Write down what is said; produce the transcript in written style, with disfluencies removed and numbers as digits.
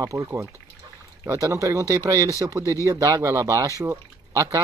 Por conta. Eu até não perguntei para ele se eu poderia dar goela abaixo a